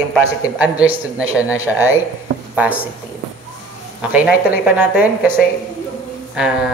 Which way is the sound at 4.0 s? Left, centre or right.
Centre.